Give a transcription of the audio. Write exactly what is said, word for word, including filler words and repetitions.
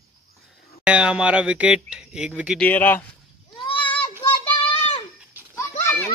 है हमारा विकेट, एक विकेट ये रहा।